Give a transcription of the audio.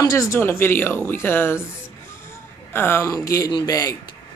I'm just doing a video because I'm getting back.